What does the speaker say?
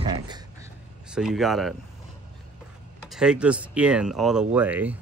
Tank. So you got to take this in all the way.